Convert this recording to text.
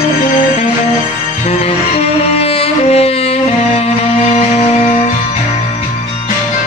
(no speech)